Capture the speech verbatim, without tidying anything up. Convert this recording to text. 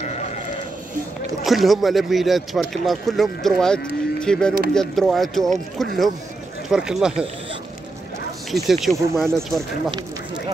كلهم على ميلاد تبارك الله، كلهم دروعات تيبانوا لي الدروعات كلهم تبارك الله. كي تشوفوا معنا تبارك الله.